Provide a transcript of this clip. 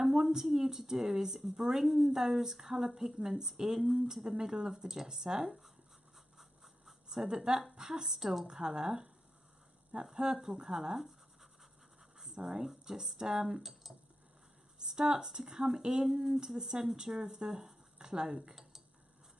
I'm wanting you to do is bring those colour pigments into the middle of the gesso so that that pastel colour, that purple colour, sorry, just starts to come into the centre of the cloak.